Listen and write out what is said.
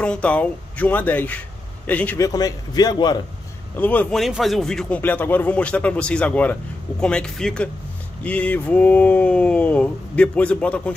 Frontal de 1 a 10. E a gente vê como é, vê agora. Eu não vou nem fazer o vídeo completo agora, eu vou mostrar para vocês agora o como é que fica e vou depois eu boto a